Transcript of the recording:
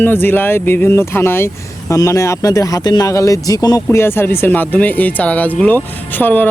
জেলায়, বিভিন্ন থানায়, মানে আপনাদের হাতের নাগালে যে কোনো কুরিয়ার সার্ভিসের মাধ্যমে এই চারা গাছগুলো সরবরাহ।